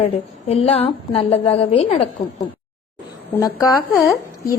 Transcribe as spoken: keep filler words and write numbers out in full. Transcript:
எல்லாம் நல்லதாகவே நடக்கும். உனக்காக.